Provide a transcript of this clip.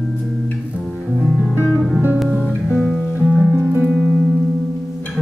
(no speech)